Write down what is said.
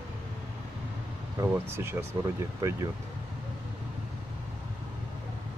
А вот сейчас вроде пойдет.